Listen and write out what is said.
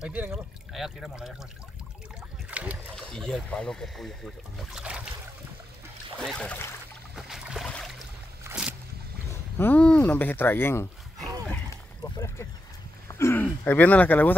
Ahí tienen abajo. Allá tiremos allá afuera. Y el palo que puyo se hizo. No me se traen. Ahí vienen las que le gusta.